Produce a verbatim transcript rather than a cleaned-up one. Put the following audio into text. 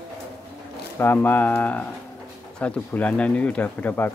Selama satu bulanan ini udah berapa?